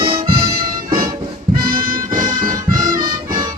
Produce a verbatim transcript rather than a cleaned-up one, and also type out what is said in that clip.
(no speech)